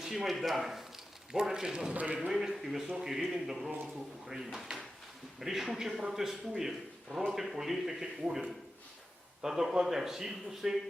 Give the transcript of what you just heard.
Всі майдани, борючись за справедливість і високий рівень добробуту українців. Рішуче протестує проти політики уряду та докладе всіх зусиль.